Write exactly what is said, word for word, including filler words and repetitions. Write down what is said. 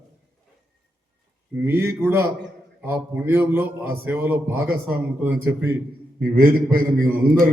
మీకు కూడా ఆ పుణ్యంలో, ఆ సేవలో భాగస్వామ్యం ఉంటుందని చెప్పి ఈ వేదిక పైన మేము అందరూ.